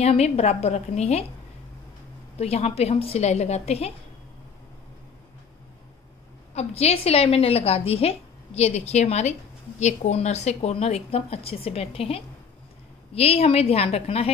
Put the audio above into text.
हमें बराबर रखनी है। तो यहाँ पे हम सिलाई लगाते हैं। अब ये सिलाई मैंने लगा दी है। ये देखिए हमारे ये कॉर्नर से कॉर्नर एकदम अच्छे से बैठे हैं। यही हमें ध्यान रखना है।